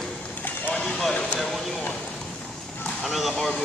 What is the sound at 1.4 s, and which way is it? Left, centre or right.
Vehicle, centre.